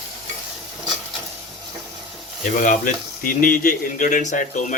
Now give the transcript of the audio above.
हे बघा, आपले तिन्ही जे इन्ग्रेडियंट्स आहेत, टोमॅटो.